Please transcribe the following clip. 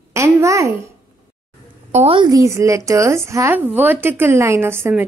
and Y. All these letters have vertical line of symmetry.